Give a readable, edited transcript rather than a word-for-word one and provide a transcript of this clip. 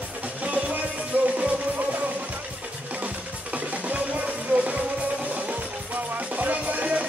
John White ló lówó lọ́wọ́. John White ló lówó lọ́wọ́. Ọlọ́ládé.